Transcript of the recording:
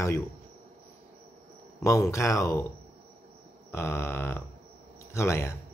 อยู่ หม้อหุงข้าว เท่าไหร่อ่ะ